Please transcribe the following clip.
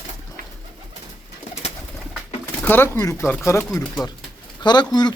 Kara kuyruklar, kara kuyruklar. Kara kuyruk.